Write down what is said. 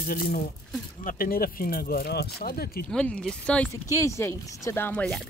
Ali na peneira fina agora, ó. Só daqui. Olha só isso aqui, gente. Deixa eu dar uma olhada.